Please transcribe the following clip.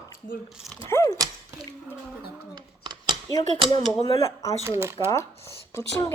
물. 이렇게 그냥 먹으면 아쉬우니까 부침개.